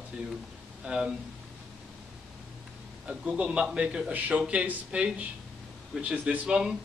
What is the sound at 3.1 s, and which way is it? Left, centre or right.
A man's voice, centre.